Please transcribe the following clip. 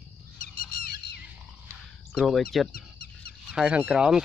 គ្របឲ្យចិត្តហើយខាងក្រោម។